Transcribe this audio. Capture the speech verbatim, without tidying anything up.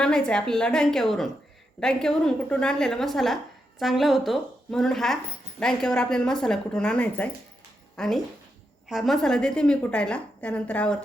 आणायचा आहे आपल्याला डांक्यावरून. डांक्यावरून कुठून आणलेला मसाला चांगला होतो, म्हणून हा डांक्यावर आपल्याला मसाला कुठून आणायचा आहे. आणि हा मसाला देते मी कुटायला, त्यानंतर आवरते.